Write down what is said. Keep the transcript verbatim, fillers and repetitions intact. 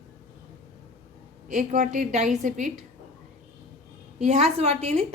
एक वाटी डाळीचं पीठ, ह्याच वाटीने.